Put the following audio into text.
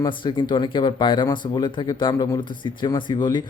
মাছটা কিন্তু অনেকে আবার পায়রা মাছও বলে থাকে, তো আমরা মূলত চিত্রে মাছই বলি।